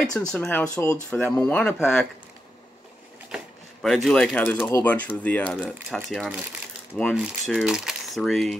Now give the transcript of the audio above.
In some households for that Moana pack. But I do like how there's a whole bunch of the Tatiana. 1, 2, 3,